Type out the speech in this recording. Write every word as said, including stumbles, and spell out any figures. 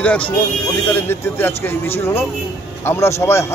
বিধায়ক সুমন অধিকারীর নেতৃত্বে আজকে এই মিছিল হলো। আমরা সবাই।